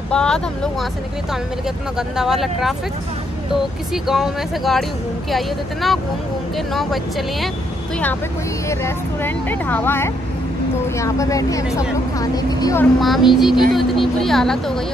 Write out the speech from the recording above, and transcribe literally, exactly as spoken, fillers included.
बाद हम लोग वहाँ से निकले तो हमें मिल गया इतना गंदा वाला ट्रैफिक। तो किसी गांव में से गाड़ी घूम के आई है, तो इतना घूम घूम के नौ बज चले हैं। तो यहाँ पे कोई ये रेस्टोरेंट है, ढाबा है, तो यहाँ पर बैठे हैं हम सब लोग खाने के लिए। और मामी जी की तो इतनी बुरी हालत हो गई है।